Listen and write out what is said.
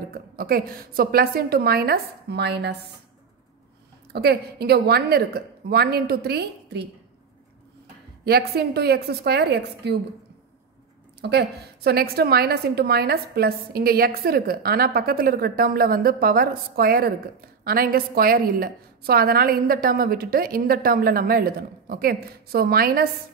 இருக்குது. Okay, so plus into minus minus. Okay, இங்கே 1 இருக்குது. 1 into 3 3. X into x square x cube. Okay, so next minus into minus plus. இங்கே X இருக்குது, ஆனால் பக்கத்தில் இருக்கிற டேர்மில் வந்து பவர் ஸ்கொயர் இருக்குது, ஆனால் இங்கே ஸ்கொயர் இல்லை. ஸோ அதனால் இந்த டேர்மை விட்டுட்டு இந்த டேர்மில் நம்ம எழுதணும். Okay, so minus.